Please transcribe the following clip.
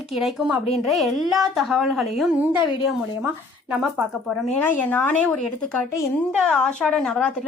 கிடைக்கும் அப்படின்ற எல்லா தகவல்களையும் இந்த வீடியோ மூலயமா நம்ம பார்க்க போகிறோம். ஏன்னா நானே ஒரு எடுத்துக்காட்டு. இந்த ஆஷாட நவராத்திரியில்.